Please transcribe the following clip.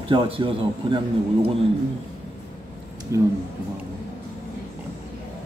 업자가 지어서 분양내고 요거는 이런 그거 하고.